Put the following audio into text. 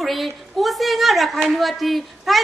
ရေ 95 ရာခိုင်နှုန်းအထိ ဖြစ်